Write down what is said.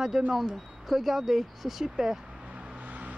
Ma demande. Regardez, c'est super.